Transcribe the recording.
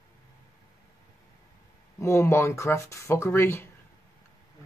More Minecraft fuckery.